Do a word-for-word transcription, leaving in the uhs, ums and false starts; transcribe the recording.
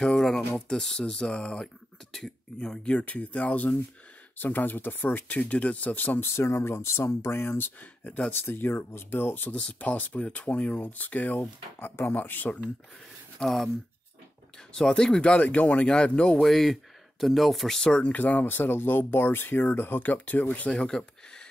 Code. I don't know if this is uh, like the two, you know, year two thousand. Sometimes with the first two digits of some serial numbers on some brands, that's the year it was built. So this is possibly a twenty-year-old scale, but I'm not certain. Um, so I think we've got it going again. I have no way to know for certain because I don't have a set of load bars here to hook up to it, which they hook up.